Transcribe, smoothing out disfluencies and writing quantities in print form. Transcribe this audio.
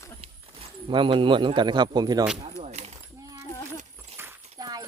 มาม่วนๆน้ำกันครับผมพี่น้อง แม่นจ่าย